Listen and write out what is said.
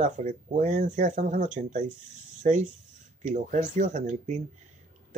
La frecuencia, estamos en 86 kilohercios en el pin.